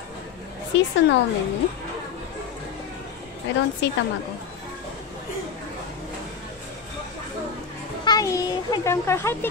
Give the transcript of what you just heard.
Seasonal menu. I don't see tamago. Hi! Hi, Grandpa. Hi.